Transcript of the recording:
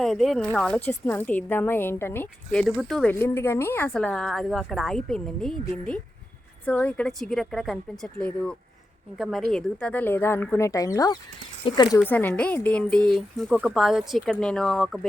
ఇది నేను ఆలోచిస్తున్నాను తీద్దామా ఏంటని. ఎదుగుతూ వెళ్ళింది కానీ అసలు అది అక్కడ ఆగిపోయిందండి దీనిది. సో ఇక్కడ చిగురు ఎక్కడ కనిపించట్లేదు. ఇంకా మరి ఎదుగుతుందా లేదా అనుకునే టైంలో ఇక్కడ చూశానండి. దీనిది ఇంకొక పాదు వచ్చి ఇక్కడ నేను ఒక.